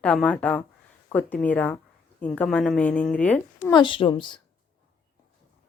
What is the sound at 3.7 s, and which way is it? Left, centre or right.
Speech, centre.